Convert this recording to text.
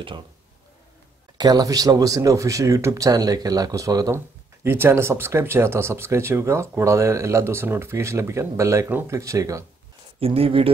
Kerala fish ലവേഴ്സിന്റെ official YouTube ചാനലിലേക്ക് എല്ലാവർക്കും സ്വാഗതം. ഈ ചാനൽ സബ്സ്ക്രൈബ് ചെയ്യാത്ത സബ്സ്ക്രൈബ് ചെയ്യുക. കൂടാതെ എല്ലാ ദിവസവും നോട്ടിഫിക്കേഷൻ ലഭിക്കാൻ ബെല്ലൈക്കണും ക്ലിക്ക് ചെയ്യുക. ഇന്ന് ഈ വീഡിയോ.